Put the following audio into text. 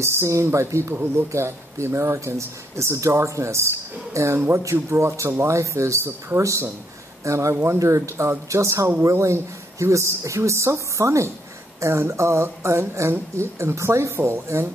Seen by people who look at the Americans is the darkness, and what you brought to life is the person. And I wondered just how willing he was. He was so funny and playful. And